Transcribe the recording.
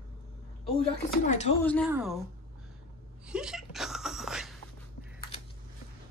Oh, y'all can see my toes now.